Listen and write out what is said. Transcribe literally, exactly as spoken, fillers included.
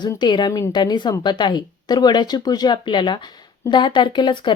अजून तेरा मिनिटांनी संपत आहे. तर वडाची पूजा आपल्याला दहा तारखेलाच.